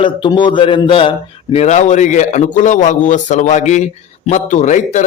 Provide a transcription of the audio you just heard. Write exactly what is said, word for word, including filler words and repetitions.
ತುಂಬುವುದರಿಂದ ನೀರಾವರಿಗೆ ಅನುಕೂಲವಾಗುವ ಸಲುವಾಗಿ ಮತ್ತು ರೈತರ.